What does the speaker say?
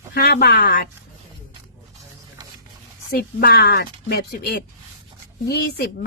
5 บาท 10 บาทแบบ 11 20